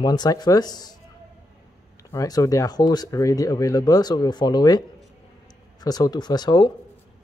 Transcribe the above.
One side first. Alright, so there are holes already available, so we'll follow it. First hole to first hole.